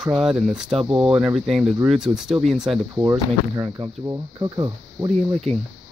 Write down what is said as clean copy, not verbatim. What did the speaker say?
Crud and the stubble and everything, the roots would still be inside the pores, making her uncomfortable. Coco, what are you licking?